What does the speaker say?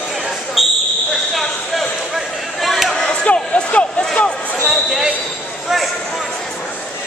Let's go, let's go, let's go.